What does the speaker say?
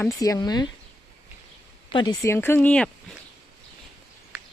มเสียงมา ตอนนี้เสียงคือเงียบ